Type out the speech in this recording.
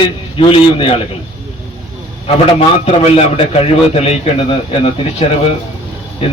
ജോലി ചെയ്യുന്ന ആളുകൾ അവിടെ മാത്രമല്ല അവിടെ കഴിവ് തെളിയിക്കേണ്ടത് എന്ന തിരിച്ചറിവ്.